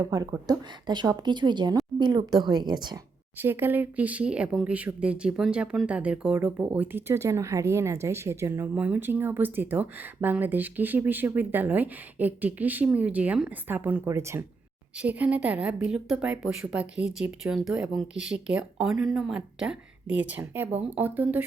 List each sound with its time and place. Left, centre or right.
0.0 s speech: centre